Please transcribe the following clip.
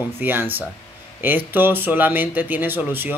Confianza. Esto solamente tiene solución.